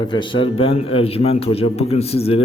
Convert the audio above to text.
Arkadaşlar, ben Ercüment Hoca. Bugün sizlere